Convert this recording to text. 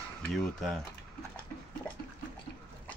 Юта.